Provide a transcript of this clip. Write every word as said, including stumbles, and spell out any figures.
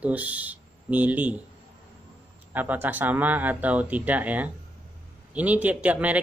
Mili. Apakah sama atau tidak ya? Ini tiap-tiap merek.